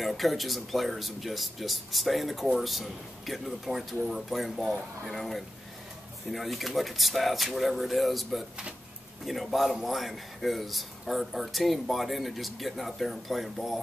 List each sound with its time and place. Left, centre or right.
0.0 s speech: centre